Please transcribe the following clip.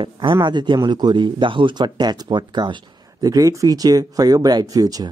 I'm Aditya Mulukuri, the host for TATS Podcast, the great feature for your bright future.